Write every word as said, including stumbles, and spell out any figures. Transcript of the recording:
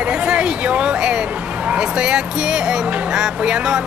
Teresa y yo eh, estoy aquí en, apoyando a